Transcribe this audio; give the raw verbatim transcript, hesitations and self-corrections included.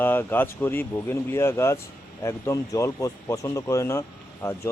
গাছ করি। বোগেনভিলিয়া গাছ একদম জল পছন্দ করে না, আর জল।